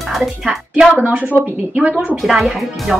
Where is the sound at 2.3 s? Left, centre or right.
Centre.